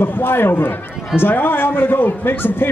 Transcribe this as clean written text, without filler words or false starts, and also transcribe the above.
The flyover. I was like, all right, I'm going to go make some paper.